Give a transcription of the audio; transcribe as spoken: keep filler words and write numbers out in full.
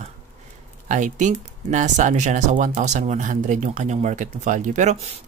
I think nasa ano siya, nasa one thousand one hundred yung kanyang market value. Pero